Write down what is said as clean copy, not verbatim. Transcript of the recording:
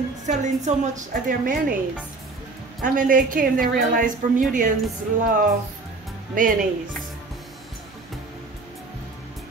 Selling so much of their mayonnaise. I mean, they came, they realized Bermudians love mayonnaise.